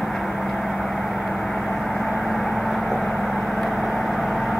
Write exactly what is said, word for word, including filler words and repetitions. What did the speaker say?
(no speech)